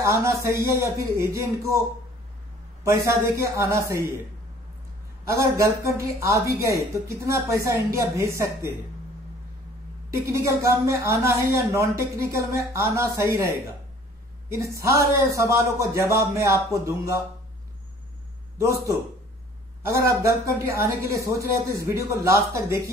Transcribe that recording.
आना सही है या फिर एजेंट को पैसा देके आना सही है? अगर गल्फ कंट्री आ भी गए तो कितना पैसा इंडिया भेज सकते हैं? टेक्निकल काम में आना है या नॉन टेक्निकल में आना सही रहेगा? इन सारे सवालों को जवाब मैं आपको दूंगा। दोस्तों, अगर आप गल्फ कंट्री आने के लिए सोच रहे हैं तो इस वीडियो को लास्ट तक देखिए।